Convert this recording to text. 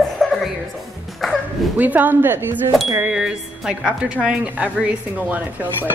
3 years old. We found that these are the carriers, like after trying every single one, it feels like.